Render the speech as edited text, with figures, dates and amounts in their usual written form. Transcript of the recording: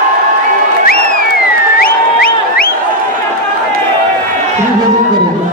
Free भोजन करें।